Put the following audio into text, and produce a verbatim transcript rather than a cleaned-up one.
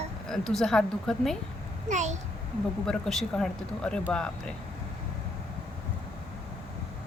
तुझा हात दुखत नाही? नाही. बघू बरं कशी काढते तू. अरे बापरे.